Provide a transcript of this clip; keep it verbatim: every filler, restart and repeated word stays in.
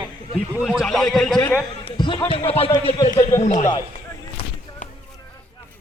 বিপুল চালিয়ে খেলছেন, ঠান্ডা মাথায় ক্রিকেট খেলছেন বুলাই।